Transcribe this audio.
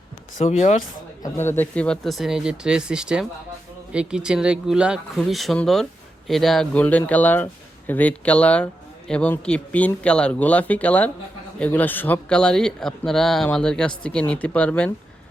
So viewers, আপনারা দেখতেই পারতেছেন এই যে ট্রে সিস্টেম, এই কিচেন রেকগুলা খুবই সুন্দর। এটা golden colour, red colour এবং কি পিঙ্ক কালার, গোলাপি কালার, এগুলো সব কালারই আপনারা আমাদের কাছ থেকে নিতে পারবেন।